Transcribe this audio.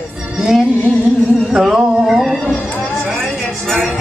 In the Lord.